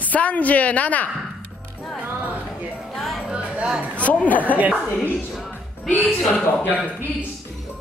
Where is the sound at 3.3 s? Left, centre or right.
Right.